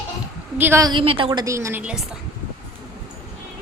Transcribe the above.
గిగ మిగతా కూడా దీంగా నిల్లేస్తా.